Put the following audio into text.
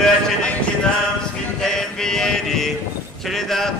Cele închinăm Sfintei Învieri, cele de-a